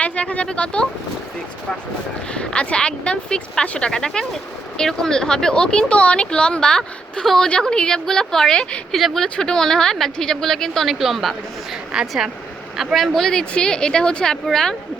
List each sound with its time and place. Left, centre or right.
0.0 s speech: left
2.3 s a man's voice: centre